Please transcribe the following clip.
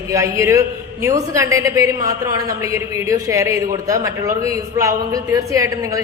ഈ ഒരു ന്യൂസ് കണ്ടതിന്റെ പേര് മാത്രമാണ് നമ്മൾ ഈ ഒരു വീഡിയോ ഷെയർ ചെയ്ത് കൊടുത്തത്. മറ്റുള്ളവർക്ക് യൂസ്ഫുൾ ആവുമെങ്കിൽ തീർച്ചയായിട്ടും നിങ്ങൾ